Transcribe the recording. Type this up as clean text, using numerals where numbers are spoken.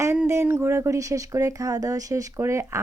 And then ঘোরাঘুরি শেষ করে, খাওয়া দাওয়া শেষ করে।